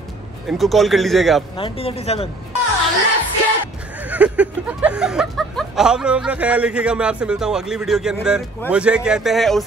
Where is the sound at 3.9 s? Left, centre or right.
Centre.